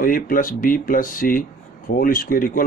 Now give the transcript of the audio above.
A plus B plus C whole square equal।